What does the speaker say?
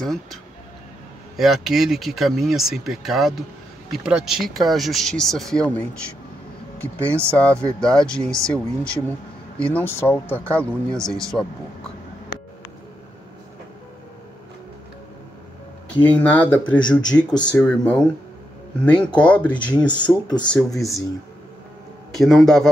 Santo é aquele que caminha sem pecado e pratica a justiça fielmente, que pensa a verdade em seu íntimo e não solta calúnias em sua boca. Que em nada prejudica o seu irmão, nem cobre de insulto o seu vizinho. Que não dá